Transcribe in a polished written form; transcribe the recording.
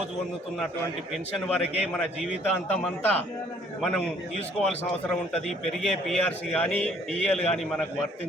పొందుతున్నటువంటి pension వరకే మన జీవితాంతం అంతా మనం తీసుకోవాల్సిన అవసరం ఉంటుంది. పెరిగే పిఆర్సీ కానీ డిఎల్ కానీ మనకు.